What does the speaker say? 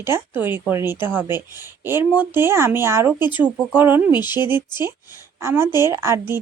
তৈরি করে নিতে হবে। এর মধ্যে আমি আরও কিছু উপকরণ মিশিয়ে দিচ্ছি। আমাদের আর।